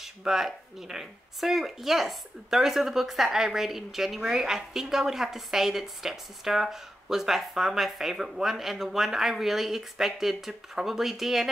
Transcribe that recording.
But, you know. So yes, those are the books that I read in January. I think I would have to say that Stepsister was by far my favorite one, and the one I really expected to probably DNF.